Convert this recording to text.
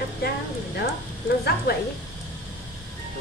Cháo gì đó, nó rắc vậy.